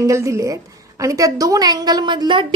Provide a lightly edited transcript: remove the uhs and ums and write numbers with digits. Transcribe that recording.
Angle दिले आणि त्या दोन अँगल मधला.